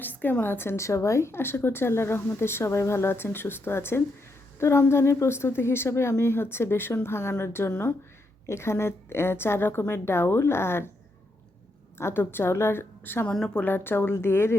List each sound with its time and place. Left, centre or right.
0.0 s a woman's voice: left
11.9 s a woman's voice: left
13.2 s a woman's voice: centre
13.7 s a woman's voice: left